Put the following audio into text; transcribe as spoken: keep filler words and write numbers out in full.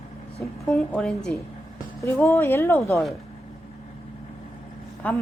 신풍 오렌지, 그리고 옐로우 돌.